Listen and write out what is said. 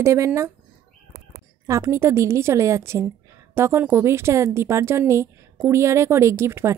দেবেন না? আপনি তো দিল্লি চলে যাচ্ছেন। তখন কবির স্যার দীপার জন্যে কুরিয়ারে করে গিফট পাঠান।